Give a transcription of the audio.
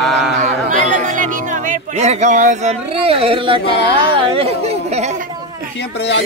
Malo no la vino a ver por Mira cómo se sonríe, la cara. Siempre.